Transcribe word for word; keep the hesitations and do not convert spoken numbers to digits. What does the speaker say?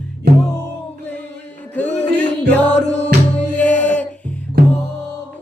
용을 그린 벼루에.